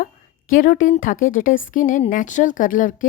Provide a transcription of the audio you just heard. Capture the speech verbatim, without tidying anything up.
Keratin থাকে, যেটা স্কিনের ন্যাচারাল কালারকে।